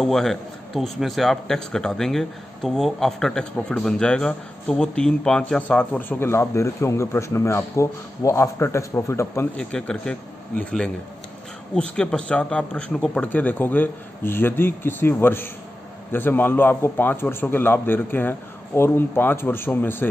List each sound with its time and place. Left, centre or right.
0.0 s a man's voice: centre
5.6 s a man's voice: left
9.6 s a man's voice: centre
11.7 s a man's voice: centre; by 20.1 s left